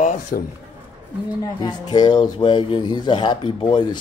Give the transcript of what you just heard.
Awesome. His tail's wagging. He's a happy boy to